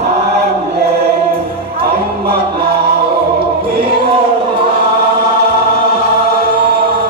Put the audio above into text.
Hát lên ánh mắt nào.